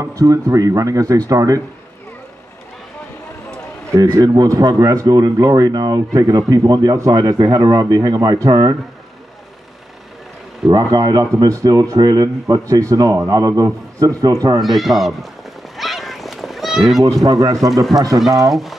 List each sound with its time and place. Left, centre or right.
0.0 s speech: right
4.2 s speech: right
10.8 s a man's voice: right
11.4 s speech: right
14.6 s speech: centre
15.8 s a sound: centre
17.2 s speech: right
18.5 s speech: centre